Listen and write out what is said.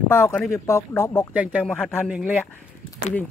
ពកអានេះវាពកដោះបុកចេញចឹងមកហៅថានាងលក្ខវា។